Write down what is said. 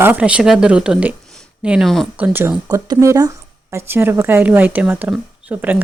బాగా ఫ్రెష్గా దొరుకుతుంది. నేను కొంచెం కొత్తిమీర, పచ్చిమిరపకాయలు అయితే మాత్రం శుభ్రంగా.